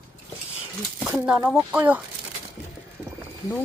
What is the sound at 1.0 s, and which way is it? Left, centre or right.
Speech, centre.